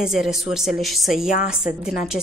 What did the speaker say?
Resursele și să iasă din aceste